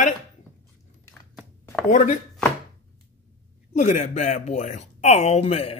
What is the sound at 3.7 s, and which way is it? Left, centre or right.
Speech, left.